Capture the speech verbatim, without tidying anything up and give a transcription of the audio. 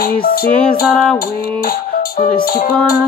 These tears that I weep for these people in the